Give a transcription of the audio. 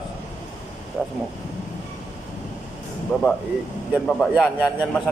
Taas mo. Baba, diyan baba. Yan, yan, yan.